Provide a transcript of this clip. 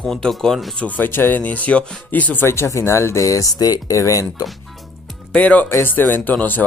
junto con su fecha de inicio y su fecha final de este evento. Pero este evento no se va